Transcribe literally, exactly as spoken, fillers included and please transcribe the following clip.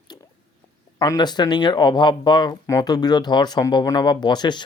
আন্ডারস্ট্যান্ডিংয়ের অভাব বা মতবিরোধ হওয়ার সম্ভাবনা বা বসের।